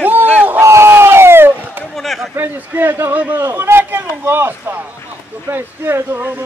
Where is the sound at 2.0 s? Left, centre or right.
Centre.